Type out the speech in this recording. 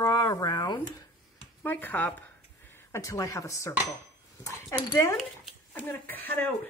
Draw around my cup until I have a circle. And then I'm going to cut out.